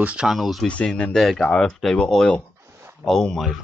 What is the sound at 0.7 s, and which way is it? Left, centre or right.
Speech, centre.